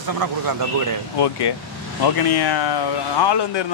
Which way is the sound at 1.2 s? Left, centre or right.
Left.